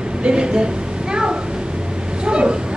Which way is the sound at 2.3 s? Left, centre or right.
Right.